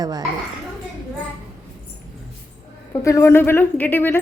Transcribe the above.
పిలువు, నువ్వు పిలు, గిట్టి పిలు.